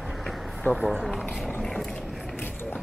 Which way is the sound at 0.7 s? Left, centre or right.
Left.